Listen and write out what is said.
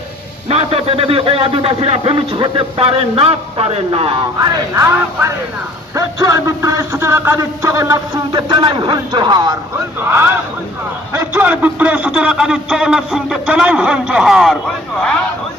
মাহাতো পদবী ও আদিবাসীরা ভূমিজ হতে পারে না, পারে না। পারে না, পারে না। পেচুয়ার বিদ্রোহের সূচনাকারী জগন্নাথ সিংকে জানাই হুল জোহার। পেচুয়ার বিদ্রোহের সূচনাকারী জগন্নাথ সিংকে জানাই হুল জোহার।